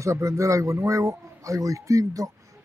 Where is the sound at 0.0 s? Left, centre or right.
Right.